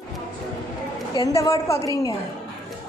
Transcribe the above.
எந்த வேர்டு பார்க்குறீங்க?